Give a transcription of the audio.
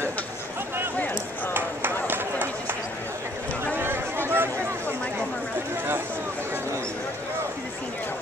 He's a senior.